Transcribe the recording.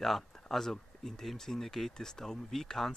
Ja, also in dem Sinne geht es darum, wie kannst